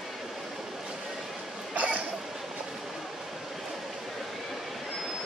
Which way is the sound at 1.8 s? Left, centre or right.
Right.